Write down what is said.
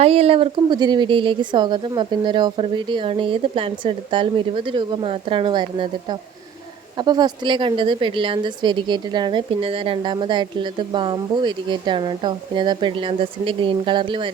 Hi, എല്ലാവർക്കും പുതിയൊരു വീഡിയോയിലേക്ക് സ്വാഗതം. അപ്പോൾ ഇന്നൊരു ഓഫർ വീഡിയോ ആണ്. ഏത് പ്ലാന്റ്സ് എടുത്താലും 20 രൂപ മാത്രമാണ് വരുന്നത് കേട്ടോ. അപ്പോൾ ഫസ്റ്റിലെ കണ്ടത് പെഡിലാന്തസ് വെരിഗേറ്റഡ് ആണ്. പിന്നെ അതാ രണ്ടാമതായിട്ടുള്ളത് ബാമ്പു വെരിഗേറ്റ് ആണ് കേട്ടോ. പിന്നെ അതാ പെഡിലാന്തസിന്റെ ഗ്രീൻ കളറിൽ.